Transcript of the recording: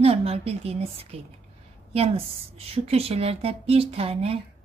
Normal bildiğiniz sık iğne. Yalnız şu köşelerde bir tane.